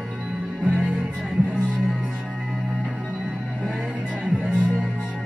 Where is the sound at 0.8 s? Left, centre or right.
Right.